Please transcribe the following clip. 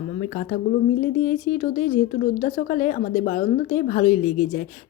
আমি কাঁথাগুলো মিলে দিয়েছি রোদে, যেহেতু রোদটা সকালে আমাদের বারান্দাতে ভালোই লেগে যায়।